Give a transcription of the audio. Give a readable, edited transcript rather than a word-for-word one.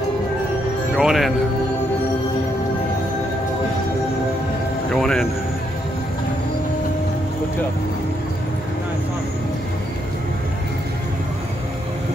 Going in. Going in. Look up.